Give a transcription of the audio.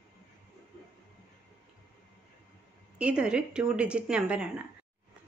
ഇതൊരു 2 ഡിജിറ്റ് നമ്പറാണ്.